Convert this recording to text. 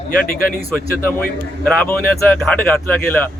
या ठिकाणी स्वच्छता मोहीम राबवण्याचा घाट घातला गेला.